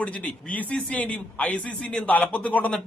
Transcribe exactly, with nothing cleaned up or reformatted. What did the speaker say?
പിടിച്ചിട്ട് B C C ഐന്റെയും I C സിന്റെയും തലപ്പത്ത് കൊണ്ടുവന്ന്.